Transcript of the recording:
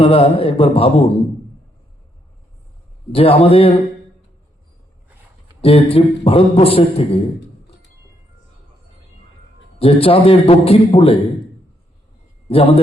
আপনারা একবার ভাবুন যে আমাদের যে ভারতবর্ষের থেকে যে চাঁদের দক্ষিণ পোলে যে আমাদের।